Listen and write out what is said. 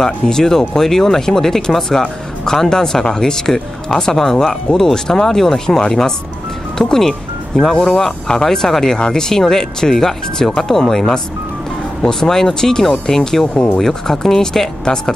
が20度を超えるような日も出てきますが、寒暖差が激しく、朝晩は5度を下回るような日もあります。特に今頃は上がり下がりが激しいので注意が必要かと思います。お住まいの地域の天気予報をよく確認して出す。